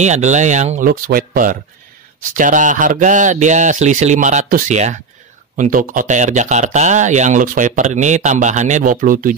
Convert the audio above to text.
Adalah yang Lux White Pearl. Secara harga dia selisih 500 ya. Untuk OTR Jakarta yang Lux Wiper ini tambahannya 27.